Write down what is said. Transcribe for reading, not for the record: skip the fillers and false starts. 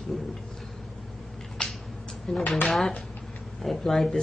Nude. And over that, I applied this.